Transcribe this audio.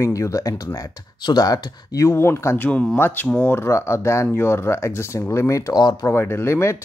You the internet so that you won't consume much more than your existing limit or provided limit.